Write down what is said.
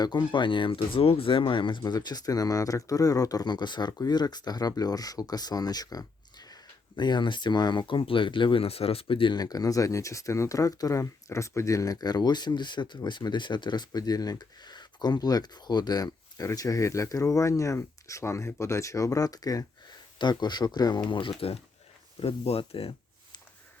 Компанія МТЗОК, займаємось ми запчастинами на трактори, роторну косарку Вірекс та граблі Оршелка Сонечка. В наявності маємо комплект для виносу розподільника на задню частину трактора, розподільник R80, 80 розподільник. В комплект входить рычаги для керування, шланги подачі обратки. Також окремо можете придбати.